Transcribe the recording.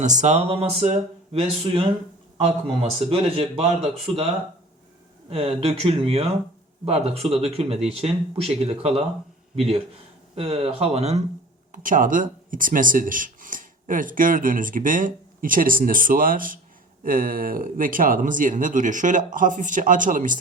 Sağlaması ve suyun akmaması. Böylece bardak su da dökülmüyor. Bardak su da dökülmediği için bu şekilde kalabiliyor. Havanın kağıdı itmesidir. Evet, gördüğünüz gibi içerisinde su var ve kağıdımız yerinde duruyor. Şöyle hafifçe açalım.